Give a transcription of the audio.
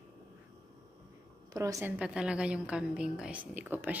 Frozen pa talaga yung kambing guys. Hindi ko pa